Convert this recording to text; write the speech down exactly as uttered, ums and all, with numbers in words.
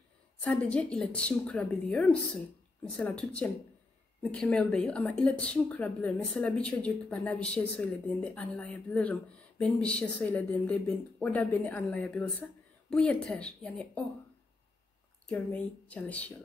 Sadece iletişim kurabiliyor musun? Mesela Türkçem mükemmel değil ama iletişim kurabilirim. Mesela bir çocuk bana bir şey söylediğinde anlayabilirim. Ben bir şey söylediğimde ben, o da beni anlayabilirse bu yeter. Yani o görmeyi çalışıyorlar.